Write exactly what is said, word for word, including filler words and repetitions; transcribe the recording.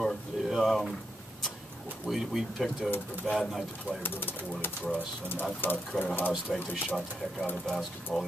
Um, we, we picked a, a bad night to play really poorly for us, and I thought credit Ohio State, they shot the heck out of basketball.